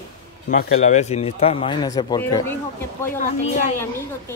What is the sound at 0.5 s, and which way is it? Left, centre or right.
Speech, left.